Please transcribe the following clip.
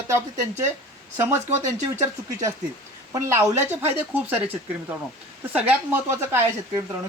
त्या बाबतीत त्यांचे समज किंवा त्यांचे विचार चुकीचे असतील. पण लावल्याचे फायदे खूप सारे आहेत शेतकरी मित्रांनो. तर सगळ्यात महत्त्वाचं काय आहे शेतकरी मित्रांनो?